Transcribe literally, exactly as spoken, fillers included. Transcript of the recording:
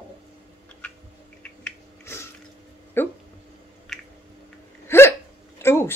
Oh. Oh,